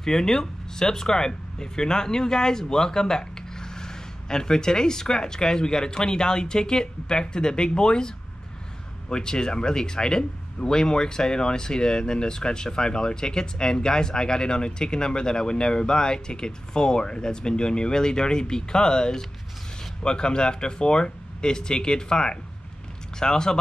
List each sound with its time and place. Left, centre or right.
0.0 s speech: centre
9.1 s speech: centre